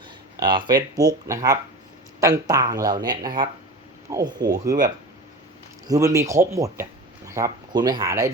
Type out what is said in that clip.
Facebook นะครับ ต่างๆเหล่านี้นะครับ โอ้โหคือแบบ คือมันมีครบหมดอะนะครับ คุณไปหาได้